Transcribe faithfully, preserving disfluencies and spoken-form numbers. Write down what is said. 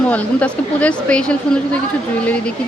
ওয়ালাইকুম। তো আজকে পূজার স্পেশাল সুন্দর সুন্দর কিছু জুয়েলারি দেখি।